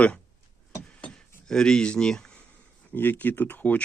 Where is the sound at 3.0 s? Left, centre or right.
Left.